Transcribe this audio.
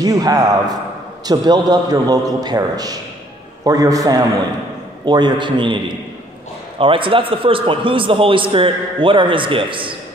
You have to build up your local parish or your family or your community? All right, so that's the first point. Who's the Holy Spirit? What are his gifts?